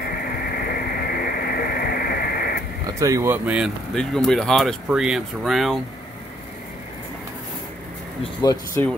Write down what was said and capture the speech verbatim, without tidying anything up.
I tell you what, man, these are gonna be the hottest preamps around. Just to let you see what